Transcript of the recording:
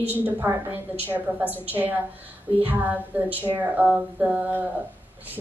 Asian Department, the chair, Professor Chea. We have the chair of the